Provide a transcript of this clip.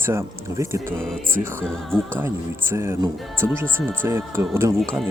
Викид цих вулканів, і це, ну, це дуже сильно, це як один вулкан.